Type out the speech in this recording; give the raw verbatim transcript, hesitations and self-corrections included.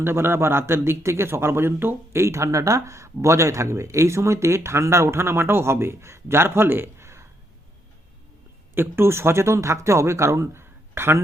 সন্ধ্যাবেলা বা রাতের দিক থেকে সকাল পর্যন্ত এই ঠান্ডাটা বজায় থাকবে। এই সময়তে ঠান্ডার ওঠানামাটাও হবে, যার ফলে একটু সচেতন থাকতে হবে, কারণ ঠান্ডা।